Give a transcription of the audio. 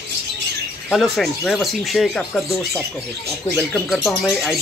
Hello friends, मैं वसीम शेख, आपका दोस्त, आपका होस्ट, आपको welcome करता हूं मैं।